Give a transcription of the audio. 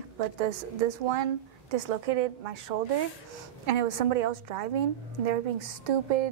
But this one dislocated my shoulder, and it was somebody else driving, and they were being stupid.